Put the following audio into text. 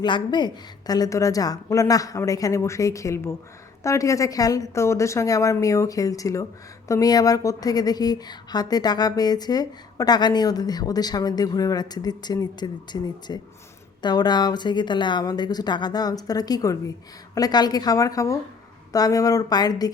লাগবে তাহলে তোরা যা। বললো না, আমরা এখানে বসেই খেলবো। তাহলে ঠিক আছে খেল। তো ওদের সঙ্গে আমার মেয়েও খেলছিল। তো মেয়ে আবার কোত্থেকে দেখি হাতে টাকা পেয়েছে, ও টাকা নিয়ে ওদের ওদের সামনে দিয়ে ঘুরে বেড়াচ্ছে, দিচ্ছে নিচ্ছে দিচ্ছে নিচ্ছে। তা ওরা বলছে কি তাহলে আমাদের কিছু টাকা দাও। আমি বলছি, তোরা কী করবি? বলে কালকে খাবার খাবো। তো আমি আবার ওর পায়ের দিকে।